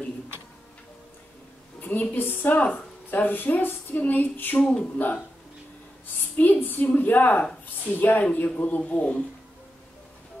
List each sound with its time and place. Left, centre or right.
1.8 s a sound: left
2.1 s a woman's voice: left
4.6 s speech: centre
4.9 s a woman's voice: left
6.3 s a woman's voice: left